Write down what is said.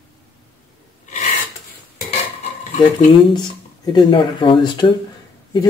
That means it is not a transistor, it